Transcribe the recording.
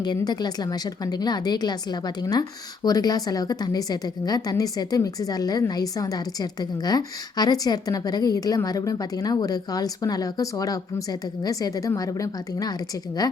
எந்த கிளாஸில் மெஷர் பண்ணுறீங்களோ அதே கிளாஸில் பார்த்தீங்கன்னா ஒரு கிளாஸ் அளவுக்கு தண்ணி சேர்த்துக்குங்க. தண்ணி சேர்த்து மிக்ஸி ஜாரில் நைஸாக வந்து அரைச்சி எடுத்துக்கோங்க. அரைச்சி எடுத்தன பிறகு இதில் மறுபடியும் பார்த்தீங்கன்னா ஒரு 1/4 ஸ்பூன் அளவுக்கு சோடா உப்பும் சேர்த்துக்குங்க. சேர்த்துட்டு மறுபடியும் பார்த்தீங்கன்னா அரைச்சிக்குங்க.